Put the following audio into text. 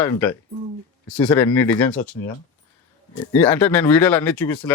ఉంటాయి. చూసారు ఎన్ని డిజైన్స్ వచ్చినాయో? అంటే నేను వీడియోలు అన్ని చూపిస్తలేను.